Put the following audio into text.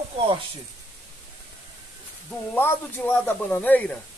O corte do lado de lá da bananeira.